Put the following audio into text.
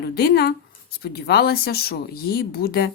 Людина сподівалася, що їй буде.